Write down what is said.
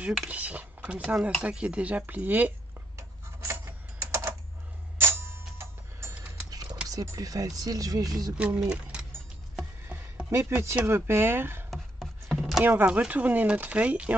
Je plie. Comme ça, on a ça qui est déjà plié. Je trouve que c'est plus facile. Je vais juste gommer mes petits repères. Et on va retourner notre feuille et